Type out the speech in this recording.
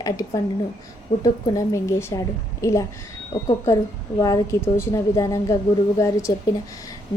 అరటిపండును గుటుక్కున మింగేశాడు. ఇలా ఒక్కొక్కరు వారికి తోచిన విధానంగా గురువుగారు చెప్పిన.